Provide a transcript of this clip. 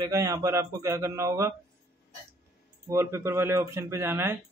यहाँ पर आपको क्या करना होगा, वॉलपेपर वाले ऑप्शन पे जाना है।